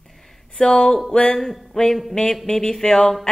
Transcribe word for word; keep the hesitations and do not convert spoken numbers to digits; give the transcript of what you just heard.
So when we may maybe feel.